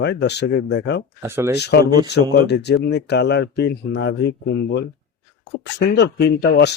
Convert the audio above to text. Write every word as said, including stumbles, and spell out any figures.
ভাই, দর্শকের দেখাও। আসলে সর্বোচ্চ কোয়ালিটি, যেমনি কালার, প্রিন্ট, নাভি, কুম্বল, খুব সুন্দর প্রিন্টটা।